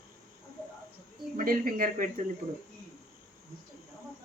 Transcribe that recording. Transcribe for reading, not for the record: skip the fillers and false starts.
Middle ఫింగర్కి పెడుతుంది ఇప్పుడు.